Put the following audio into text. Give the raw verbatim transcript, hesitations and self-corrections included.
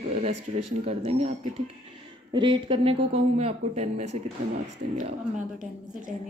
Restoration कर देंगे आपके, ठीक है। रेट करने को कहूँ मैं आपको टेन में से कितने मार्क्स देंगे आप? मैं तो टेन में से टेन।